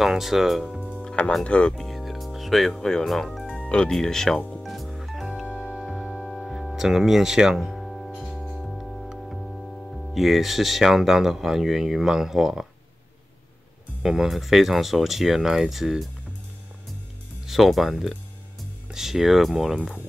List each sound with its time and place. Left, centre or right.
0.0 s speech: centre
1.0 s music: left
1.4 s speech: centre
1.8 s music: centre
2.8 s speech: centre
3.6 s speech: centre
4.6 s music: centre
9.2 s speech: centre
14.0 s speech: centre
17.5 s speech: centre